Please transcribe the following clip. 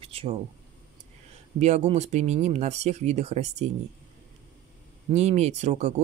Пчел. Биогумус применим на всех видах растений. Не имеет срока